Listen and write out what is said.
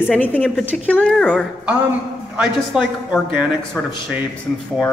Is anything in particular, or? I just like organic sort of shapes and forms.